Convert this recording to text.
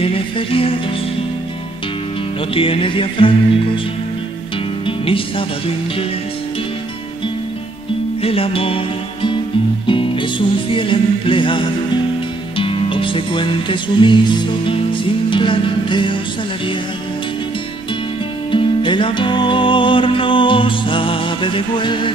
Tiene feriados, no tiene días francos, ni sábado inglés. El amor es un fiel empleado, obsecuente, sumiso, sin planteo salarial. El amor no sabe de huelga.